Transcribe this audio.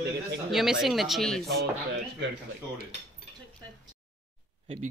You're missing the cheese. Hope you